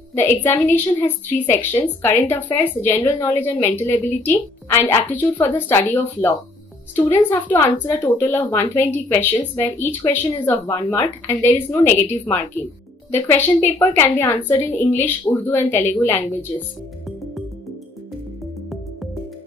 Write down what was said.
The examination has three sections: current affairs, general knowledge and mental ability, and aptitude for the study of law. Students have to answer a total of 120 questions where each question is of 1 mark and there is no negative marking. The question paper can be answered in English, Urdu and Telugu languages.